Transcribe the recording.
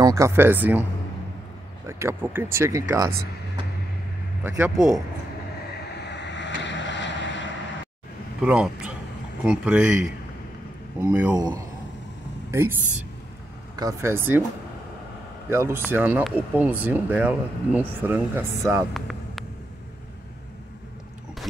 Um cafezinho. Daqui a pouco a gente chega em casa. Daqui a pouco. Pronto. Comprei o meu Ace cafezinho e a Luciana o pãozinho dela no frango assado.